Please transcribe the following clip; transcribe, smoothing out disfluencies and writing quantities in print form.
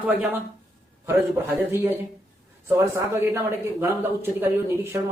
વાગ્યામાં ફરજ ઉપર હાજર થઈ જાય છે. સવારે 7 વાગે એટલા માટે કે ઘણા બધા ઉચ્ચ અધિકારીઓ નિરીક્ષણમાં.